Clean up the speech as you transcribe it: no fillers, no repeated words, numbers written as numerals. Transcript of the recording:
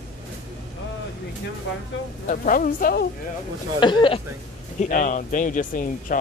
You mean him by himself? Probably so. Yeah. Daniel just seen Charles.